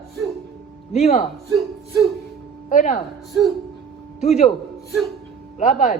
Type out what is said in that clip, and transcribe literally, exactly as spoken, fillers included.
Lima. Enam. Tujuh. Lapan.